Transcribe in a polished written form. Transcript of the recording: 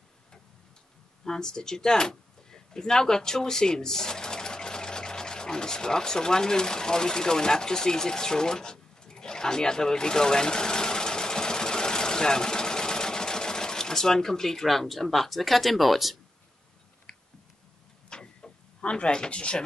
And stitch it down. You've now got two seams on this block, so one will always be going up, just ease it through, and the other will be going down. That's one complete round, and back to the cutting board. And ready to trim.